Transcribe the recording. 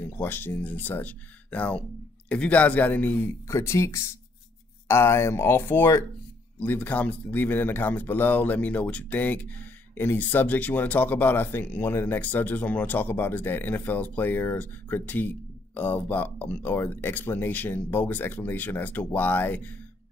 Questions and such. Now, if you guys got any critiques, I am all for it. Leave the comments, leave it in the comments below. Let me know what you think. Any subjects you want to talk about. I think one of the next subjects I'm going to talk about is that NFL's players critique of about or explanation, bogus explanation as to why